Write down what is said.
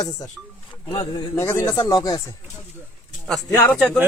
আছে sir, ম্যাগাজিনটা sir lock হয়ে আছে। আরো চেক।